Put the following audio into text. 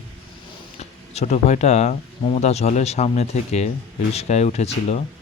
ছোট ভাইটা মমতাজ হলের সামনে থেকে রিক্সায় উঠেছিল।